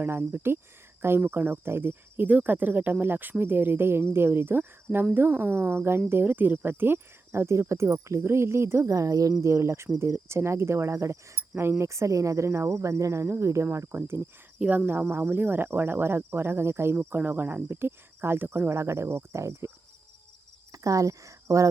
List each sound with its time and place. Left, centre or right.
0.0 s speech: right
8.9 s speech: right
14.6 s speech: centre
15.1 s speech: right
20.7 s speech: right